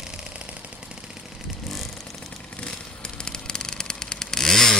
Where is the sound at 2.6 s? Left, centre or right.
Centre.